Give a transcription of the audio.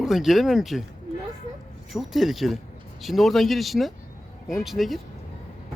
Oradan gelemem ki. Nasıl? Çok tehlikeli. Şimdi oradan gir içine. Onun içine gir.